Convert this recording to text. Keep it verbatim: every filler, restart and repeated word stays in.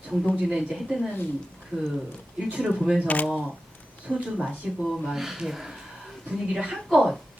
정동진에 이제 해 뜨는 그 일출을 보면서 소주 마시고 막 이렇게 분위기를 한껏.